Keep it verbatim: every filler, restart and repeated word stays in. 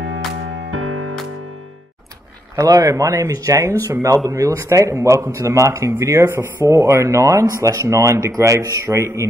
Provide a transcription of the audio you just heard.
Hello, my name is James from Melbourne Real Estate and welcome to the marketing video for four oh nine slash nine Degraves Street in